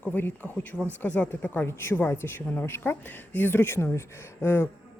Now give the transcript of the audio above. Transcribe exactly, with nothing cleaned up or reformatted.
Сковорідка, хочу вам сказати, така відчувається, що вона важка, зі зручною е,